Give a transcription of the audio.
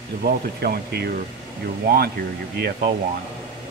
The voltage going to your wand here, your EFO wand.